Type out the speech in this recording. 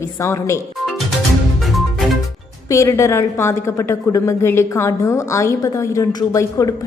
விசாரணை. பேரிடரால் பாதிக்கப்பட்ட குடும்பங்களுக்கான 50,000 ரூபாய் கொடுப்பனவு.